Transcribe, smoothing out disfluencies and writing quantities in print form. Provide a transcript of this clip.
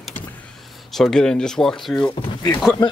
So I'll get in and just walk through the equipment.